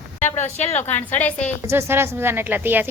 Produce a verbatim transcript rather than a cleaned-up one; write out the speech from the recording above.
આપણો છેલ્લો ઘાણ સડે છે. જો સરસ મજાના એટલા તૈયાર.